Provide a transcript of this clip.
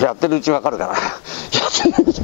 やってるうちわかるから。やってるうち。